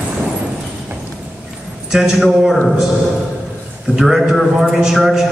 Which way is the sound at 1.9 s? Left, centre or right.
Centre.